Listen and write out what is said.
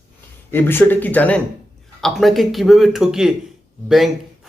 এই বিষয়টা কি জানেন? আপনাকে কিভাবে ঠকিয়ে ব্যাংক?